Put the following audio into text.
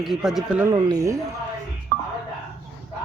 10 పిల్లలు ఉన్నాయి.